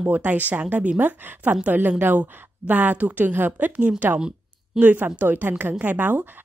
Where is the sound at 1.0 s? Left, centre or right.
Right.